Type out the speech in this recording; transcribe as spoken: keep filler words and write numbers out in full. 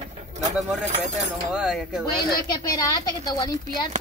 No me respete, no jodas, es que duele. Bueno, es que espérate que te voy a limpiar.